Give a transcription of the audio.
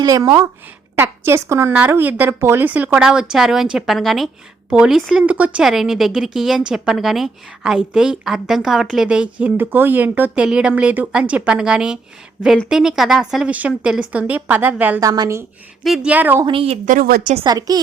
ఏమో టక్ చేసుకుని ఉన్నారు, ఇద్దరు పోలీసులు కూడా వచ్చారు అని చెప్పాను. కానీ పోలీసులు ఎందుకు వచ్చారే నీ దగ్గరికి అని చెప్పాను. కానీ అయితే అర్థం కావట్లేదే, ఎందుకో ఏంటో తెలియడం లేదు అని చెప్పాను. కానీ వెళ్తేనే కదా అసలు విషయం తెలుస్తుంది, పద వెళ్దామని విద్య రోహిణి ఇద్దరు వచ్చేసరికి.